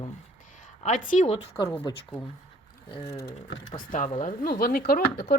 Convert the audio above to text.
А ці от в коробочку поставила. Ну, вони.